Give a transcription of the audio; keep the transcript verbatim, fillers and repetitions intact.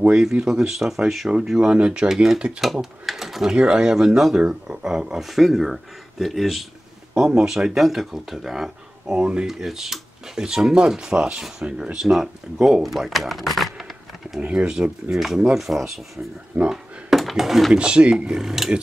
Wavy looking stuff I showed you on the gigantic toe. Now here I have another uh, a finger that is almost identical to that, only it's it's a mud fossil finger. It's not gold like that one. And here's the here's the mud fossil finger. Now you can see it's